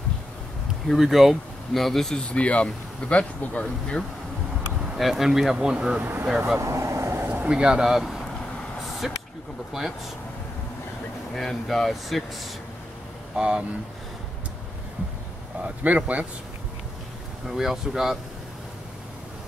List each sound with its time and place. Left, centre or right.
0.8 s speech: centre
2.2 s speech: left
4.9 s speech: centre
5.9 s speech: right
6.2 s speech: centre
6.6 s vehicle: right
7.4 s speech: centre
11.3 s speech: centre
13.4 s speech: centre
15.6 s speech: right
17.5 s speech: centre